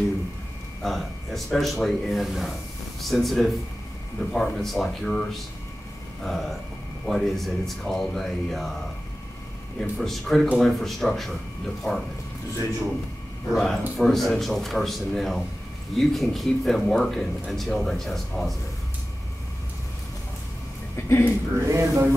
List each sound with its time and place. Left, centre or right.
0.8 s speech: centre
9.8 s speech: centre
13.6 s speech: centre
21.1 s speech: left
21.6 s speech: right